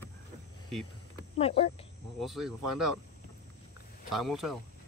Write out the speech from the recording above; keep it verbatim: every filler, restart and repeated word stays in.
Heap. Might work. Well, we'll see. We'll find out. Time will tell.